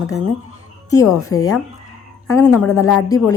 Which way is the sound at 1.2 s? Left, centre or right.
Centre.